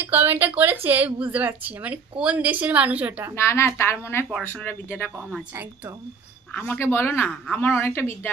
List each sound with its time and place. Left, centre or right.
0.0 s speech: right
3.3 s a woman's voice: left
6.5 s speech: left